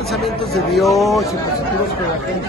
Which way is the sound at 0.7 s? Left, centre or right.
Centre.